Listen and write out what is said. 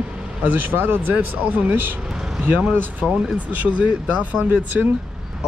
Also ich war dort selbst auch noch nicht. Hier haben wir das Pfaueninsel-Chaussee. Da fahren wir jetzt hin.